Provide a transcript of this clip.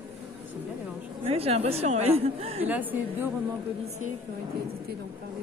C'est bien les manchettes. Oui, j'ai l'impression, oui. Voilà. Et là, c'est deux romans policiers qui ont été édités donc, par les